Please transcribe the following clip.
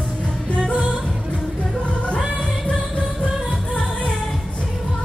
깔고 발을 둥둥 굴러서.